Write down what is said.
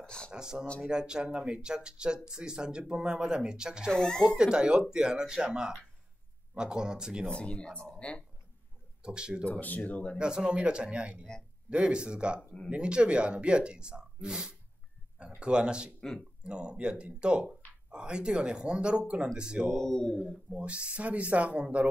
ただそのミラちゃんがめちゃくちゃつい30分前まではめちゃくちゃ怒ってたよっていう話は、まあこの次の次のやつでね。特集動画特集動画で。だからそのミラちゃんに会いにね、土曜日鈴鹿、で日曜日はビアティンさん、桑名市のビアティンと、相手がね、ホンダロックなんですよ。もう久々ホンダロ